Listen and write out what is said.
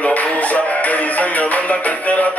Lo usa, de diseñador la cartera.